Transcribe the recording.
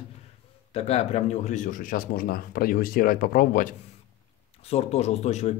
Такая прям не угрызешь. Сейчас можно продегустировать, попробовать. Сорт тоже устойчивый.